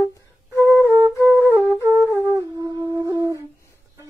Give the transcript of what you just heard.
(no speech)